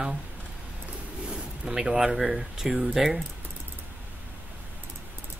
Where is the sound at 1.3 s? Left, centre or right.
Centre.